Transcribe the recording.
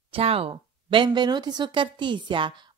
Ciao, benvenuti su Cartisia.